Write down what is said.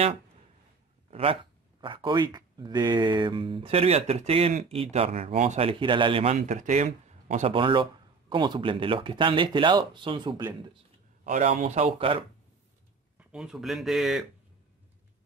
Raskovic de Serbia, Ter Stegen y Turner. Vamos a elegir al alemán Ter Stegen. Vamos a ponerlo como suplente. Los que están de este lado son suplentes. Ahora vamos a buscar un suplente.